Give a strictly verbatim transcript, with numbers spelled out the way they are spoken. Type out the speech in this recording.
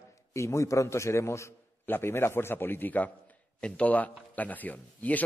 Y muy pronto seremos la primera fuerza política en toda la nación. Y eso.